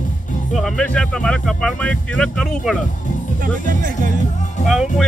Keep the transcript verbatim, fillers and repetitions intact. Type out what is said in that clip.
તો હંમેશા તમારે કપાળમાં એક તિલક કરવું પડે. તમે કેમ નહીં કર્યું? હું.